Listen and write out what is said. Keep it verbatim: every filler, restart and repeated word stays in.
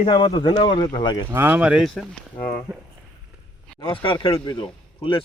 આમાં તો જનાવર રહેતા લાગે. હા, આમાં રહે છે ને. હા. નમસ્કાર ખેડૂત મિત્રો, ફુલે.